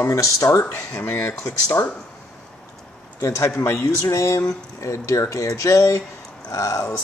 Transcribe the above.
I'm going to start. I'm going to click start. I'm going to type in my username, Derek AOJ. Let's